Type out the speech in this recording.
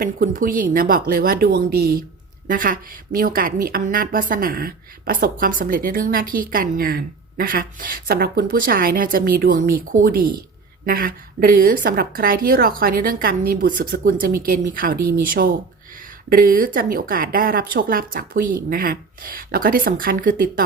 เป็นคุณผู้หญิงนะบอกเลยว่าดวงดีนะคะ มีโอกาสมีอำนาจวาสนา ประสบความสำเร็จในเรื่องหน้าที่การงานนะคะสำหรับคุณผู้ชายนะจะมีดวงมีคู่ดีนะคะ หรือสำหรับใครที่รอคอยในเรื่องการมีบุตรสืบสกุลจะมีเกณฑ์มีข่าวดีมีโชค หรือจะมีโอกาสได้รับโชคลาภจากผู้หญิงนะคะ แล้วก็ที่สำคัญคือติดต่อ